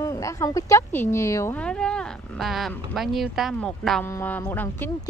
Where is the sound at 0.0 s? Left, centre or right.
Centre.